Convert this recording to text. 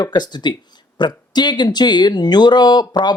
యొక్క స్థితి, ప్రత్యేకించి న్యూరో.